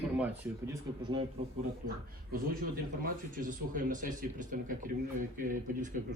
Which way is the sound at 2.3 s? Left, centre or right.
Right.